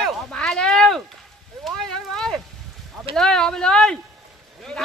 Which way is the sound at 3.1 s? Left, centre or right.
Centre.